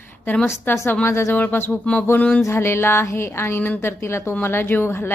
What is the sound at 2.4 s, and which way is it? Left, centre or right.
A woman's voice, left.